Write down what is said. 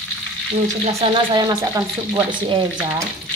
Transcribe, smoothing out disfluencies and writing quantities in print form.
Sebelah sana saya masakkan sup buat si Eza.